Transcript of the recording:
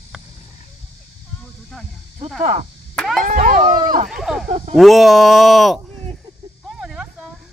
좋다. 우와. 공 어디 갔어?